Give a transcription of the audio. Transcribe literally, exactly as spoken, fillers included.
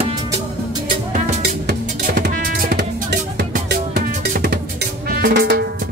(no speech)